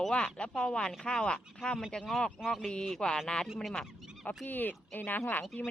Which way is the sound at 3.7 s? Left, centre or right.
Left.